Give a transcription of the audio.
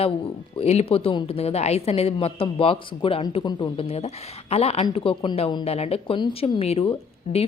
వెళ్ళిపోతూ ఉంటుంది కదా, ఐస్ అనేది మొత్తం బాక్స్ కూడా అంటుకుంటూ ఉంటుంది కదా. అలా అంటుకోకుండా ఉండాలంటే కొంచెం మీరు డీప్